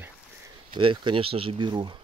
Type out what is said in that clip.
То я их, конечно же, беру.